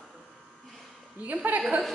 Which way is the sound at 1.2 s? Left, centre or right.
Right.